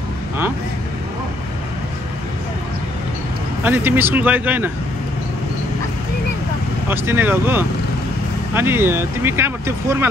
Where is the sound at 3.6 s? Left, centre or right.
Centre.